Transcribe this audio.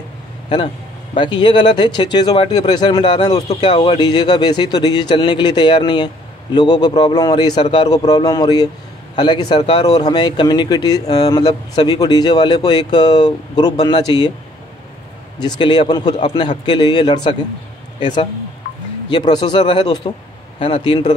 है ना। बाकी ये गलत है, 600-600 वाट के प्रेशर में डाल रहे हैं दोस्तों, क्या होगा डीजे का? वैसे ही तो डीजे चलने के लिए तैयार नहीं है, लोगों को प्रॉब्लम हो रही है, सरकार को प्रॉब्लम हो रही है। हालांकि सरकार और हमें एक कम्युनिटी मतलब सभी को डीजे वाले को एक ग्रुप बनना चाहिए जिसके लिए अपन खुद अपने हक के लिए लड़ सकें। ऐसा ये प्रोसेसर रहे दोस्तों, है ना, 3 प्रकार।